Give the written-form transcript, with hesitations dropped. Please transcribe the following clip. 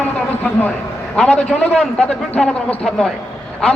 আমাদের অবস্থান নয়, আমাদের জনগণ তাদের বিরুদ্ধে আমাদের অবস্থান নয়।